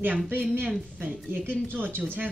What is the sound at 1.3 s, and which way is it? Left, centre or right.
Speech, right.